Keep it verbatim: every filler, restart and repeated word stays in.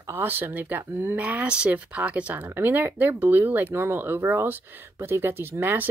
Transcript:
Awesome. They've got massive pockets on them. I mean, they're, they're blue like normal overalls, but they've got these massive